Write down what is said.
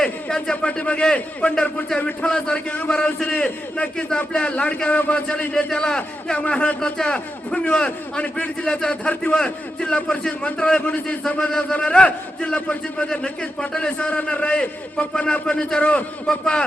यांच्या पाठीमागे पंढरपूरच्या विठ्ठलासारखे उभा राहून नक्कीच आपल्या लाडक्या वैभवशाली नेत्याला या महाराष्ट्राच्या भूमीवर आणि बीड जिल्ह्याच्या धर्तीवर जिल्हा परिषद मंत्रालय म्हणून समजल्या जाणार जिल्हा परिषद मध्ये नक्कीच पाटले शहरांना राहील. पप्पांना आपण विचारू, पप्पा.